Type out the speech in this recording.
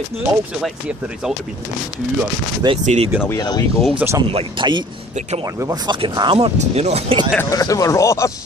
Also, let's say if the result had been 3-2, or let's say they'd gone away in away goals or something like tight, but come on, we were fucking hammered, you know. We were raw.